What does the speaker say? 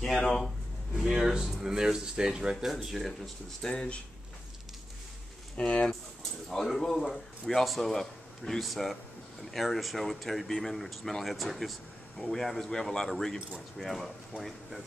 Piano, the mirrors, and then there's the stage right there. There's your entrance to the stage. And there's Hollywood Boulevard. We also produce an aerial show with Terry Beeman, which is Metalhead Circus. And what we have is we have a lot of rigging points. We have a point that's